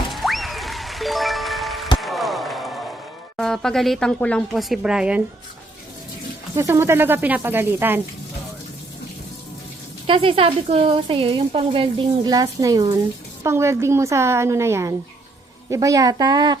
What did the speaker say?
Pagalitan ko lang po si Brian. Gusto mo talaga pinapagalitan? Kasi sabi ko sa'yo, yung pang welding glass na yun, pang welding mo sa ano na yan, iba yata.